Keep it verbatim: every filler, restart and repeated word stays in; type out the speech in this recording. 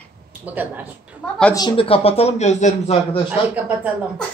Bu kadar. Hadi şimdi kapatalım gözlerimizi arkadaşlar. Hadi kapatalım.